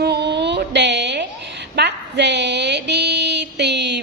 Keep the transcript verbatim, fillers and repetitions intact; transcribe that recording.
Chú đế bắt dế đi tìm.